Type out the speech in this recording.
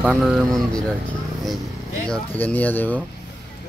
বানরের মন্দির আর কি। এই যে থেকে নিয়ে যাব।